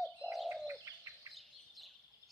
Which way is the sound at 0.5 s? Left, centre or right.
Right.